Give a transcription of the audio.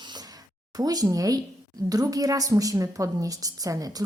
Później drugi raz musimy podnieść ceny.